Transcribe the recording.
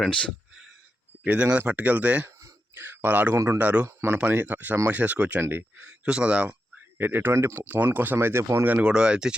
Friends, ఈ విధంగా పట్టుకెళ్తే వాళ్ళు ఆడుకుంటుంటారు, మన పని సమ్మ చేసుకోవచ్చండి. చూస్తాం కదా, ఎటువంటి ఫోన్ కోసం అయితే ఫోన్ కానీ గొడవ అయితే.